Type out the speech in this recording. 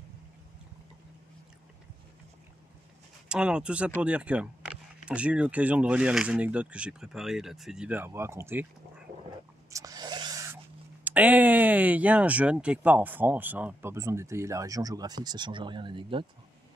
Alors, tout ça pour dire que j'ai eu l'occasion de relire les anecdotes que j'ai préparées là, de faits divers à vous raconter. Et il y a un jeune, quelque part en France, hein, pas besoin de détailler la région géographique, ça change rien à l'anecdote.